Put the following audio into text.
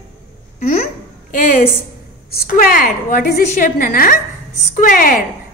Yes, square. What is the shape, Nana? Square.